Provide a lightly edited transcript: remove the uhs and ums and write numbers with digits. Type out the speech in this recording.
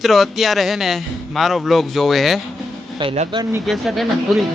મિત્રો, અત્યારે હે ને મારો બ્લોગ જોવે હે. ભાઈ, લગનની કેસેટ હે ને પૂરી.